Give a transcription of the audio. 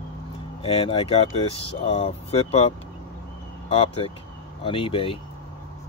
And I got this flip up optic on eBay.